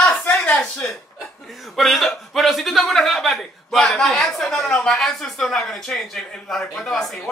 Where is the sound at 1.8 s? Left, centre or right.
Centre.